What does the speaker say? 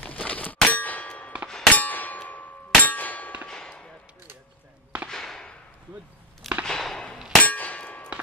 Good.